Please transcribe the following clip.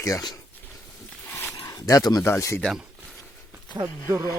Де то ми далі йдемо? Та дорога.